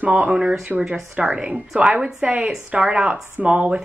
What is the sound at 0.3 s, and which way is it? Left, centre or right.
A woman's voice, centre.